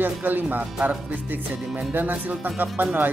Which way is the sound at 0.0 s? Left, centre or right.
Right.